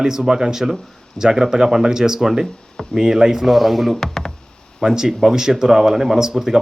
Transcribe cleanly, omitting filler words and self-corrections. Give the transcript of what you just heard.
శుభాకాంక్షలు. జాగ్రత్తగా పండగ చేసుకోండి. మీ లైఫ్లో రంగులు మంచి భవిష్యత్తు రావాలని మనస్ఫూర్తిగా.